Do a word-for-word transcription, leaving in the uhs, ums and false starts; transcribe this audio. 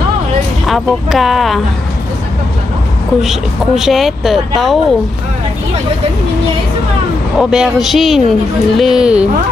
Avocat, courgette, tàu, aubergine, lừ.